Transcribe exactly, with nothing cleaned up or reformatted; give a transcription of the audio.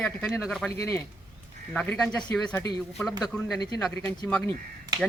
या ठिकाणी नगरपालिकेने नागरिकांच्या सेवेसाठी उपलब्ध करून देण्याची नागरिकांची मागणी. या.